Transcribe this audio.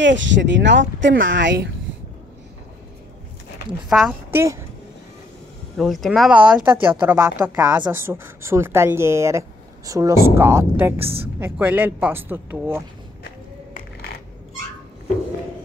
Esce di notte mai. Infatti, l'ultima volta ti ho trovato a casa sul tagliere, sullo Scottex, e quello è il posto tuo.